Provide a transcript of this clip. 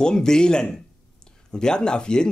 Vorm Wählen und werden auf jeden